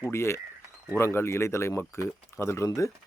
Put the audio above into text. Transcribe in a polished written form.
கூடிய உரங்கள், இலைத்தலை மக்கு, அதிலிருந்து.